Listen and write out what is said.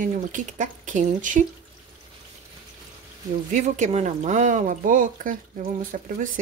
Uma aqui que tá quente. Eu vivo queimando a mão, a boca. Eu vou mostrar pra vocês.